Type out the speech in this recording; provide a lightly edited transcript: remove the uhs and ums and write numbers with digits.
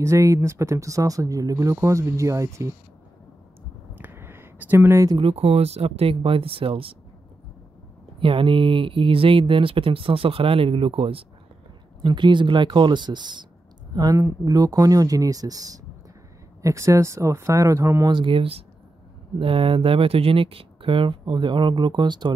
يزيد نسبة امتصاص الجلوكوز بال GIT. Stimulate glucose uptake by the cells، يعني يزيد نسبة امتصاص الخلايا للجلوكوز. Increase glycolysis and gluconeogenesis. Excess of thyroid hormones gives diabetogenic curve of the oral glucose tolerance.